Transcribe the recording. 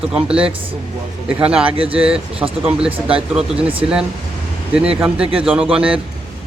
complex, এখানে আগে যে স্বাস্থ্য কমপ্লেক্সের দায়িত্বরত যিনি ছিলেন, তিনি এখান থেকে জনগণের